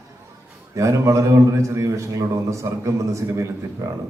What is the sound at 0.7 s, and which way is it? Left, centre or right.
A man's voice, right.